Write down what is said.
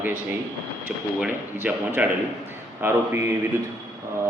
છે એ ચપ્પુ વડે ઈજા પહોંચાડેલી. આરોપી વિરુદ્ધ.